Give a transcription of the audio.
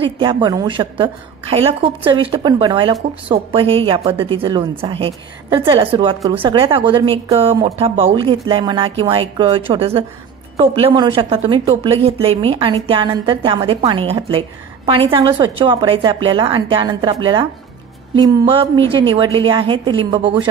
रित्या बनवू शकतं. खायला खूप चविष्ट पण बनवायला खूप सोपं हे या पद्धतीचं लोणचं आहे. तर चला सुरुवात करू. सगळ्यात अगोदर मी एक मोठा बाऊल घेतलाय म्हणा किंवा एक छोटंसं टोपलं म्हणू शकता तुम्ही, टोपलं घेतलंय मी आणि त्यानंतर त्यामध्ये पाणी घातलंय. पाणी चांगलं स्वच्छ वापरायचं आहे आपल्याला. आणि त्यानंतर आपल्याला लिंब मी जे निवडलेली आहे ते लिंब बघू शकता.